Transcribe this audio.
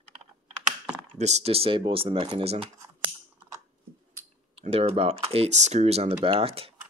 This disables the mechanism. And there are about 8 screws on the back.